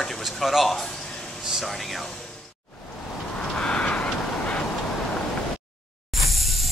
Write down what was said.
It was cut off, signing out.